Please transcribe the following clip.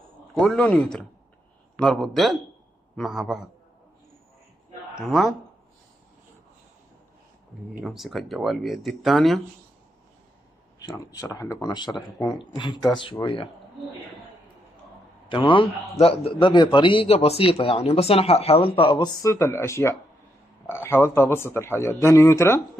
كله neutral. نربط ديل مع بعض. تمام. امسك الجوال بيدي الثانية عشان اشرح لكم، الشرح يكون ممتاز شوية. تمام. ده بطريقة بسيطة يعني، بس أنا حاولت أبسط الأشياء، حاولت أبسط الحاجات. ده neutral.